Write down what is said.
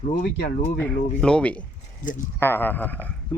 ലൂവിക്കാണ്, ലൂവി ലൂവി. ലൂവി. ആ ആ ആ.